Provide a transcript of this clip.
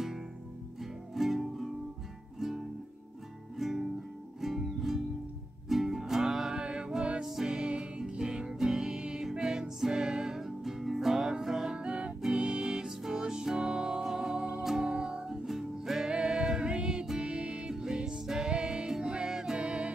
I was sinking deep in sin, far from the peaceful shore, very deeply stained within.